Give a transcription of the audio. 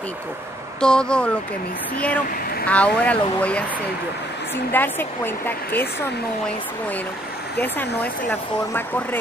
Todo lo que me hicieron, ahora lo voy a hacer yo. Sin darse cuenta que eso no es bueno, que esa no es la forma correcta.